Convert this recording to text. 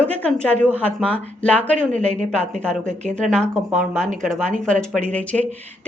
આરોગ્ય કર્મચારીઓ હાથમાં લાકડીઓને લઈને પ્રાથમિક આરોગ્ય કેન્દ્રના કમ્પાઉન્ડમાં નીકળવાની ફરજ પડી રહી છે.